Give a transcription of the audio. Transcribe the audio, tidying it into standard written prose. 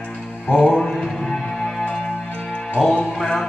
For living on Mount.